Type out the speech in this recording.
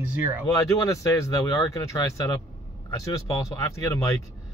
Zero. What I do want to say is that we are going to try to set up as soon as possible. I have to get a mic.